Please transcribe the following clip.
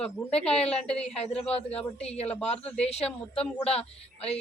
గుండెకాయ లాంటిది హైదరాబాద్ కాబట్టి ఇలా భారతదేశం మొత్తం కూడా మరి.